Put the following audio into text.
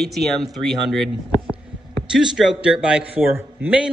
KTM 300 two-stroke dirt bike for mainly.